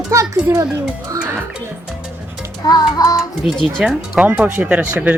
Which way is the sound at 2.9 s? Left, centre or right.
Left.